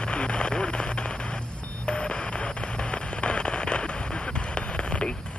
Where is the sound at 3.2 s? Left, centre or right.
Left.